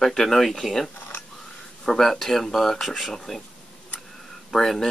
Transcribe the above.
In fact, I know you can, for about 10 bucks or something, brand new.